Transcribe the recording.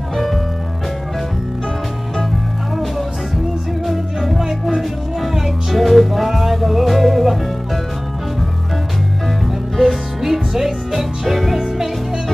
Oh, Susie, would you like cherry pie? And the sweet taste of cherries making.